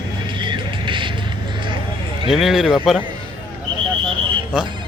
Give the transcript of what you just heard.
ಏನು ಹೇಳಿರಿ ವ್ಯಾಪಾರ? ಹಾಂ.